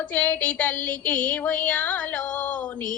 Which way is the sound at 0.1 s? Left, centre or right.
Centre.